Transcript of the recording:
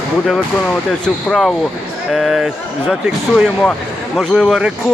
Буде виконувати цю вправу. Зафіксуємо, можливо, рекорд.